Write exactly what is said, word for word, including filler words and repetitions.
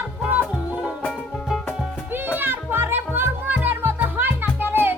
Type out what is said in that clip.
কমু? বিয়ার পরে বউ মনের মতো হয় না কেরে?